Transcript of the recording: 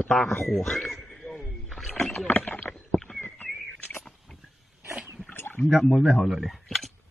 大货。你看没买好了嘞。